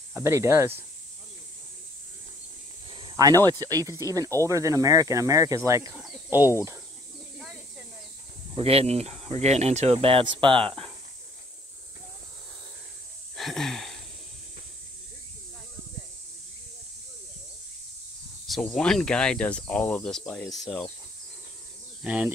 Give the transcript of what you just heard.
I bet he does. I know it's even older than American. America's like old. We're getting into a bad spot. So one guy does all of this by himself. And